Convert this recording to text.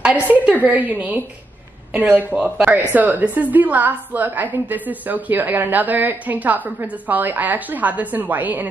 I just think they're very unique and really cool. But all right, so this is the last look. I think this is so cute. I got another tank top from Princess Polly. I actually had this in white and